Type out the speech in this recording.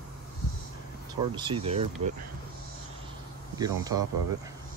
It's hard to see there, but get on top of it.